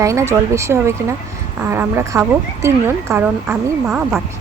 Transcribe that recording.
জানি না জল বেশি হবে কিনা। আর আমরা খাবো তিনজন, কারণ আমি, মা, বাপি।